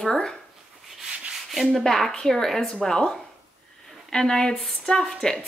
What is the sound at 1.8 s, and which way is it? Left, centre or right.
Speech, centre.